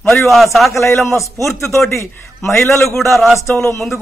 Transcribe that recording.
మరియు ఆ చాకలి ఐలమ్మ స్ఫూర్తితోటి మహిళలు కూడా రాష్ట్రంలో ముందుకు.